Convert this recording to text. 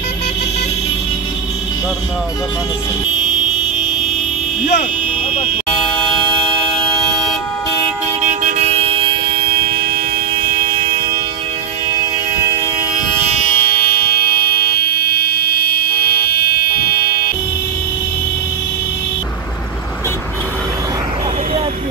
دار معنا السر. ياك.